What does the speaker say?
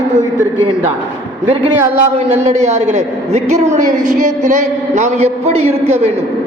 வைத்திருக்கின்றான். இதற்கினே அல்லாஹ்வின் நல்லடியார்களே, திக்ருனுடைய விஷயத்திலே நாம் எப்படி இருக்க வேண்டும்?